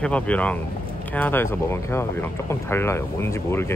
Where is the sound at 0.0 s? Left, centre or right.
Centre.